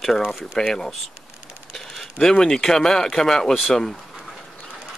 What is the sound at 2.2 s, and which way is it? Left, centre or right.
Speech, centre.